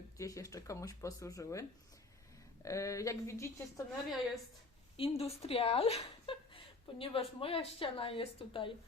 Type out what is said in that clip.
Gdzieś jeszcze komuś posłużyły. Jak widzicie, sceneria jest industrial, ponieważ moja ściana jest tutaj.